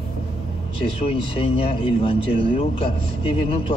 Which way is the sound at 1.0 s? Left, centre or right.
Centre.